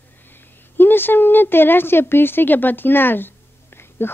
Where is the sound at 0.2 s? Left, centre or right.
Left.